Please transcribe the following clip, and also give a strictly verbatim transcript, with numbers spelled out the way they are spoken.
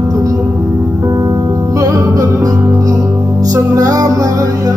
Memelukmu selamanya.